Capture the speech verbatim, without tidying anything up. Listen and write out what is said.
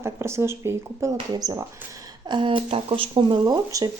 Так просила, щоб я її купила, то я взяла. Е, також помело чи